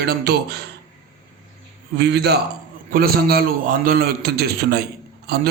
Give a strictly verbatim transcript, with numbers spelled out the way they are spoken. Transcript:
చేయడంతో వివిధ కుల సంఘాలు ఆందోళన వ్యక్తం చేస్తున్నాయి.